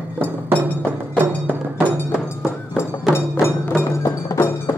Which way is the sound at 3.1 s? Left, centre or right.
Left.